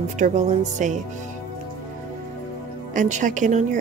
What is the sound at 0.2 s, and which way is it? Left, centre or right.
Speech, right.